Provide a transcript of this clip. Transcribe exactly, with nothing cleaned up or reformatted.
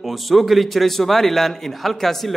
Oo soo geli jiray Somaliland in halkaasi.